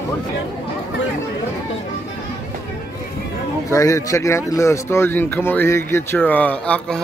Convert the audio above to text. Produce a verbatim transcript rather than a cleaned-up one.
So right here checking out the little stores. You can come over here and get your uh, alcohol.